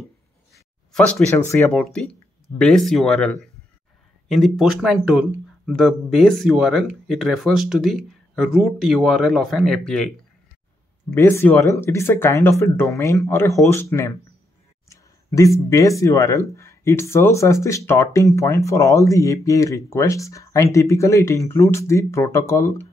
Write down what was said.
First, we shall see about the base URL. In the Postman tool, the base URL, it refers to the root URL of an API. Base URL, it is a kind of a domain or a host name. This base URL, it serves as the starting point for all the API requests, and typically it includes the protocol.